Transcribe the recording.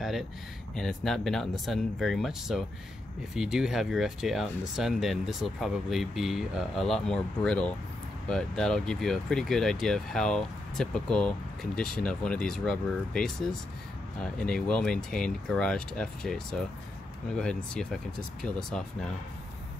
Had it, and it's not been out in the sun very much, so if you do have your FJ out in the sun, then this will probably be a lot more brittle, but that'll give you a pretty good idea of how typical condition of one of these rubber bases in a well-maintained garaged FJ. So I'm gonna go ahead and see if I can just peel this off now.